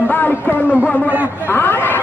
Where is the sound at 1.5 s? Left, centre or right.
Left.